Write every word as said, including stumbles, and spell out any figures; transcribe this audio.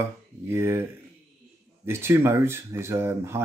You, there's two modes. There's um, high.